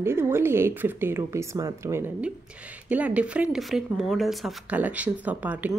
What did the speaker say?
ఇది only 850 rupees మాత్రమేనండి. ఇలా different different models of కలెక్షన్స్తో పాటు.